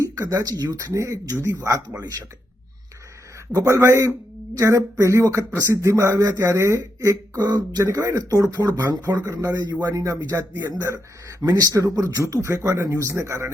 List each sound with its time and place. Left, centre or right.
0.0 s speech: right
3.5 s speech: right
7.4 s speech: right
9.9 s speech: right
10.5 s speech: right
10.8 s speech: right